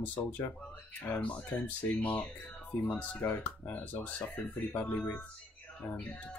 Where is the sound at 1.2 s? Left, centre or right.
Left.